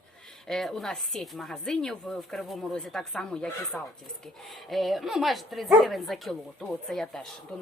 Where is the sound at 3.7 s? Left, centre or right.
Left.